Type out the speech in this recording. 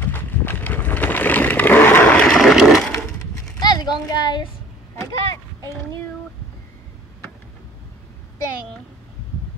How's it going, guys? I got a new thing.